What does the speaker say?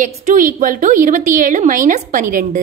X2 equal to 27 minus 12.